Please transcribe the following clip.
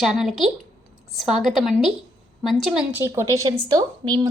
ఛానల్కి స్వాగతం అండి. మంచి మంచి కొటేషన్స్తో మీ.